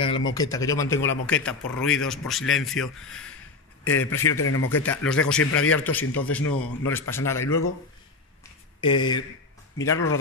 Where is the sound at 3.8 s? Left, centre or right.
Left.